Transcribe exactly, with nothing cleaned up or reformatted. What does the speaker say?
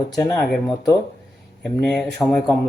হচ্ছে না আগের মতো, এমনি সময় কম।